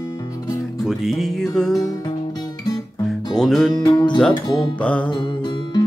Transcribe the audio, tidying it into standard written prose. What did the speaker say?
Faut dire qu'on ne nous apprend pas.